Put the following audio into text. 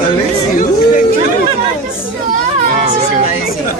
Wow, look at that.